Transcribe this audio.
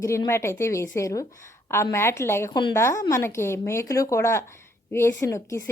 Green mat అయితే వేసారు. ఆ మ్యాట్ లేకుండా మనకి మేకులు కూడా వేసి నొక్కేసారు.